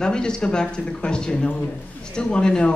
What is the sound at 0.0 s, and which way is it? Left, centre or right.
Speech, centre.